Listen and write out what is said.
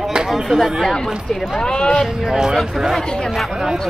And so that that one stayed in perfect condition, you know what I'm saying? So then I could hand that one off.